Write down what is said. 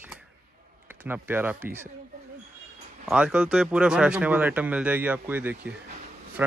कितना प्यारा पीस है। आजकल तो ये पूरा fashionable item मिल जाएगी आपको। ये देखिए।